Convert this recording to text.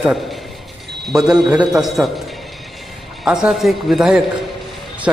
बदल घडत असतात. असाच एक विधायक.